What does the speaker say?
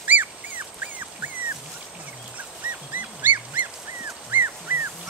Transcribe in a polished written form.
(no speech)